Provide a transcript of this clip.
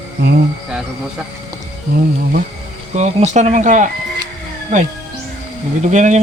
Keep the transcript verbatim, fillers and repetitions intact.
Mm. Sa Sumusa. Mm, ano ba? Kumusta naman ka? Bay. Dugay na.